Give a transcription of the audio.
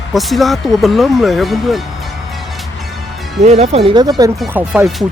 ก็อดซิลล่าตัวเบ้อเริ่มเลยครับเพื่อนๆ นี่แล้วฝั่งนี้ก็จะเป็นภูเขาไฟฟู